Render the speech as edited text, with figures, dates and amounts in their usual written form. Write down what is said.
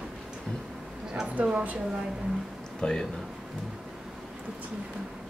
After wash your light and طيب. ทุกทีค่ะ.